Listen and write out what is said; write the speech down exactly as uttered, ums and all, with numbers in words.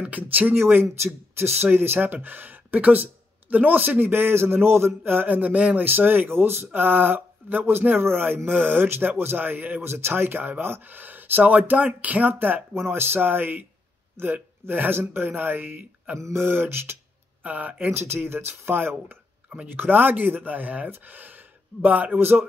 Continuing to, to see this happen, because the North Sydney Bears and the Northern uh, and the Manly Sea Eagles, uh, that was never a merge. That was a it was a takeover. So I don't count that when I say that there hasn't been a, a merged uh, entity that's failed. I mean, you could argue that they have, but it was.